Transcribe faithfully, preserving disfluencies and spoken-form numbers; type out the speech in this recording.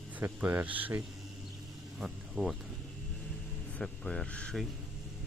Це перший. От, от. Це перший.